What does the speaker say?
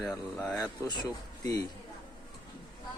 আল্লাহ, এত শক্তি।